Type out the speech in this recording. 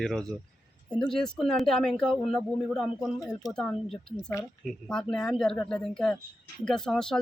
ఈరోజు? ఎందుకు చేసుకుందంటే ఆమె ఇంకా ఉన్న భూమి కూడా అమ్ముకొని వెళ్ళిపోతా అని చెప్తుంది సార్. మాకు న్యాయం జరగట్లేదు. ఇంకా ఇంకా సంవత్సరాలు.